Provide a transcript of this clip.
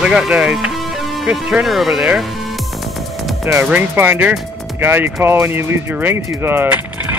I got Chris Turner over there, the ring finder, the guy you call when you lose your rings. He's a